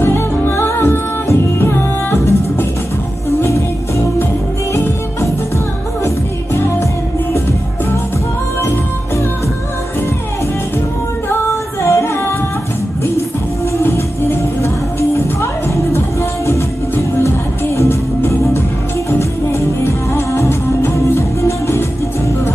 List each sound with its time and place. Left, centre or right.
0.0 s music: left
6.0 s music: left
11.8 s music: left
13.8 s music: left
16.4 s music: left